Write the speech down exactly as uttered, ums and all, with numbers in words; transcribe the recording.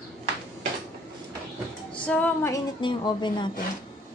So, mainit na yung oven natin.